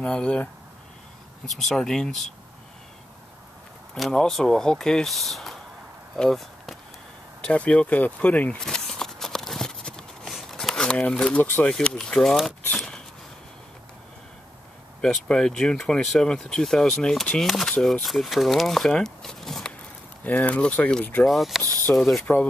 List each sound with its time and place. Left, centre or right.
0.0 s speech: centre
3.9 s speech: centre
6.1 s a sound: centre
7.4 s speech: centre
8.5 s horse: centre
10.3 s a sound: centre
11.7 s speech: centre
12.7 s a sound: centre
15.0 s speech: centre
20.2 s speech: left
21.2 s speech: centre
22.2 s speech: left